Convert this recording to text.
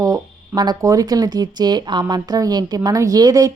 మన కోరికలను తీర్చే ఆ మంత్రం ఏంటి, మనం ఏదైతే